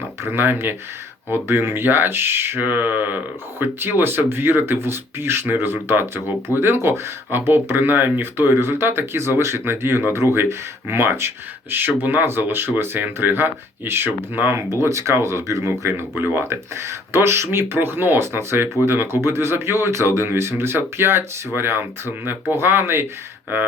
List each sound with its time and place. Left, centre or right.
0.3 s speech: right
2.6 s mantra: right
3.6 s speech: right
14.7 s speech: right